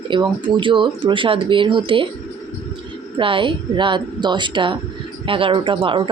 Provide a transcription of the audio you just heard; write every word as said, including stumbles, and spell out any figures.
এবং পুজোর প্রসাদ বের হতে প্রায় রাত দশটা, এগারোটা, বারোটা।